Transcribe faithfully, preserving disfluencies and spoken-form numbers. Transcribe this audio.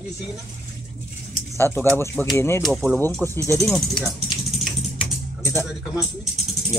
Satu gabus begini dua puluh bungkus sih jadinya. Iya. Kalau Kita sudah dikemas nih. Iya.